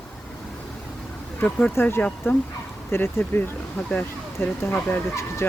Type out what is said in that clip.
Röportaj yaptım. TRT 1 Haber, TRT Haber'de çıkacak.